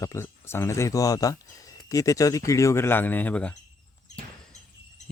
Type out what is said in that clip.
आपलं सांगण्याचा हेतू हा होता की त्याच्यावरती किडी वगैरे लागणे, हे बघा.